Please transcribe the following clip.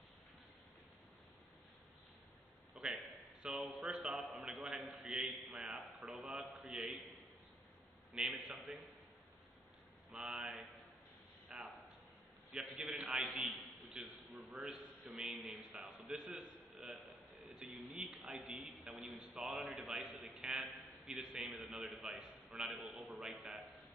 Okay, so first off, I'm going to go ahead and create my app, Cordova create, name it something, my app. You have to give it an ID, which is reverse domain name style. So this is it's a unique ID that when you install it on your devices, it can't be the same as another device, or not it will overwrite that.